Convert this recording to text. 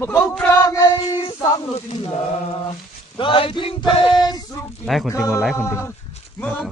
Lai khun ting o, lai khun ting.